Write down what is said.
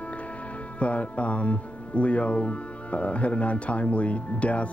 But Leo had an untimely death.